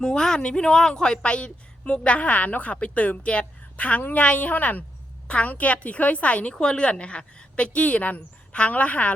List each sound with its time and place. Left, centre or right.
0.0 s a woman's voice: centre; by 9.1 s left